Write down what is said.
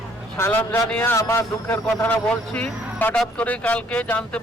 সালাম জানিয়ে আমার দুঃখের কথাটা বলছি। হঠাৎ করে কালকে জানতে।